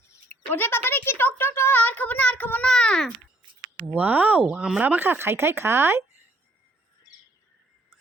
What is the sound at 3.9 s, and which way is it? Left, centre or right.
Speech, right.